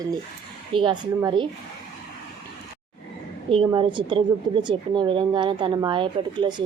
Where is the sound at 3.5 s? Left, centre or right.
Right.